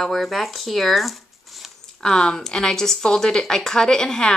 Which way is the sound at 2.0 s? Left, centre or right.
Centre.